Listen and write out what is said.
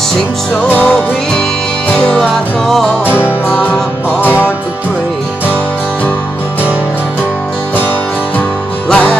Seems so real, I thought my heart would break.